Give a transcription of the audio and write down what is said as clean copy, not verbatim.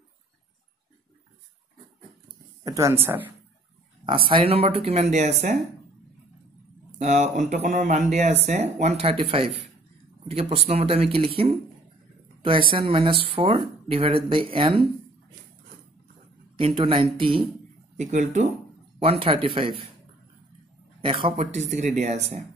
এইটো আনচাৰ। 4 নম্বৰটো কিমান দিয়া আছে? অন্তকোণৰ মান দিয়া আছে 135। গতিকে প্ৰশ্নমতে আমি কি লিখিম? Twice n minus 4 divided by n into 90 equal to 135, 135 degree দিয়া আছে।